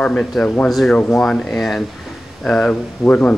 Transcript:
Apartment 101 and Woodland.